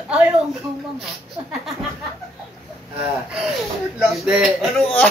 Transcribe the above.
Ayaw mo mga. Ah. Hindi. Ano ka?